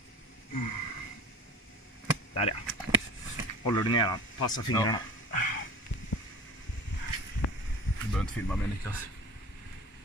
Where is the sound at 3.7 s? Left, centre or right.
Centre.